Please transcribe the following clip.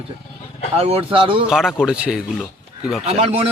আর ওর আরও কারা করেছে এগুলো কি ভাবছেন? আমার মনে।